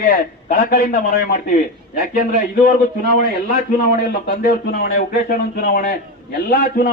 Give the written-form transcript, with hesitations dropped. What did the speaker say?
ಕಳಕಳಿಯಿಂದ ಮನವಿ ಮಾಡ್ತೀವಿ. ಯಾಕೆಂದ್ರೆ ಇದುವರೆಗೂ ಚುನಾವಣೆ, ಎಲ್ಲಾ ಚುನಾವಣೆಯಲ್ಲಿ ನಮ್ಮ ತಂದೆಯವ್ರ ಚುನಾವಣೆ, ಉಗ್ರೇಶಣ್ಣನ ಚುನಾವಣೆ, ಎಲ್ಲಾ ಚುನಾವಣೆ.